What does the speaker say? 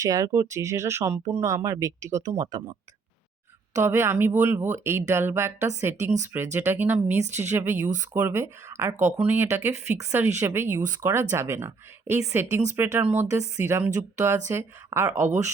Share করছি সেটা সম্পূর্ণ আমার ব্যক্তিগত মতামত। তবে আমি বলবো এই ডালবা একটা সেটিং স্প্রে, যেটা কিনা মিস্ট হিসেবে ইউজ করবে, আর কখনোই এটাকে ফিক্সার হিসেবে ইউজ করা যাবে না। এই সেটিং স্প্রেটার মধ্যে সিরাম যুক্ত আছে, আর অবশ্যই।